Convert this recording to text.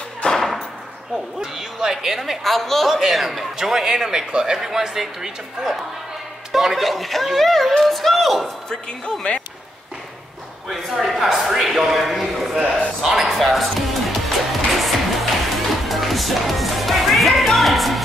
Whoa, what? Do you like anime? I love anime. Join Anime Club every Wednesday, 3 to 4. Wanna go? Hell yeah, let's go! Freaking go, man. Wait, it's already past 3. Yo, man, we need to go fast. Sonic fast. Wait, where are you going?